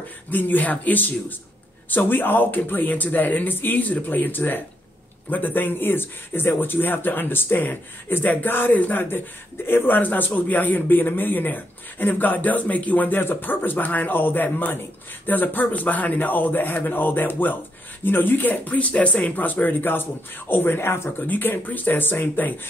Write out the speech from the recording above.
Then you have issues. So we all can play into that, and it's easy to play into that. But the thing is that what you have to understand is that God is not, everybody's not supposed to be out here and being a millionaire. And if God does make you one, there's a purpose behind all that money. There's a purpose behind it, all that, having all that wealth. You know, you can't preach that same prosperity gospel over in Africa. You can't preach that same thing.